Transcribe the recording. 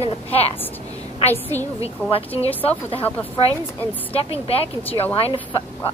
In the past. I see you recollecting yourself with the help of friends and stepping back into your line of